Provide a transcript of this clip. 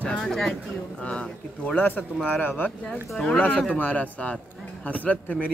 हाँ, कि थोड़ा सा तुम्हारा वक्त, थोड़ा सा तुम्हारा साथ, हसरत है मेरी।